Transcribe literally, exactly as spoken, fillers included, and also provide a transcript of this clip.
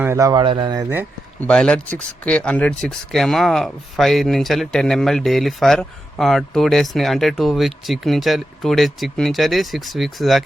ఎలా వాడాలి అనేది బాయిలర్ చిక్స్కి హండ్రెడ్ చిక్స్కి ఏమో ఫైవ్ నుంచి ten ml daily for two days అంటే టూ వీక్స్ చిక్ నుంచి టూ డేస్ చిక్ నుంచి అది సిక్స్ వీక్స్ దాకా.